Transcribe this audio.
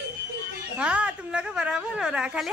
हाँ, तुम लोग का बराबर हो रहा है खाली।